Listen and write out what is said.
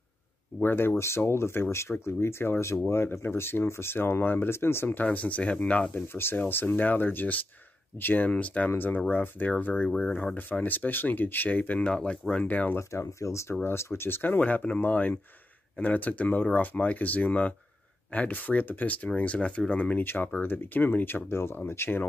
where they were sold, if they were strictly retailers or what. I've never seen them for sale online, but it's been some time since they have not been for sale. So now they're just gems, diamonds in the rough. They are very rare and hard to find, especially in good shape and not like run down, left out in fields to rust, which is kind of what happened to mine. And then I took the motor off my Kazuma. I had to free up the piston rings and I threw it on the mini chopper that became a mini chopper build on the channel.